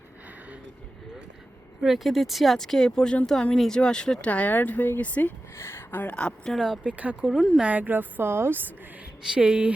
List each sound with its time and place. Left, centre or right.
1.8 s speech: centre; by 5.3 s left
5.5 s speech: left
6.1 s speech: centre
6.8 s speech: centre
7.3 s speech: centre
7.6 s speech: right
9.3 s speech: centre